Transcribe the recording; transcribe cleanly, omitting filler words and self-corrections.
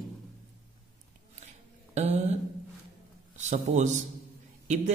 Suppose if the